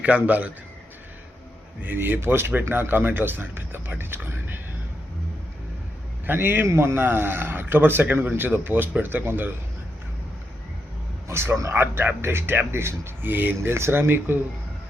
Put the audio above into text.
శ్రీకాంత్ భారత్. నేను ఏ పోస్ట్ పెట్టినా కామెంట్లు వస్తున్నాడు, పెద్ద పట్టించుకోనండి. కానీ మొన్న అక్టోబర్ 2 గురించి ఏదో పోస్ట్ పెడితే కొందరు ముసలి ట్యాప్ చేసి ట్యాప్ చేసి, ఏం తెలుసురా మీకు?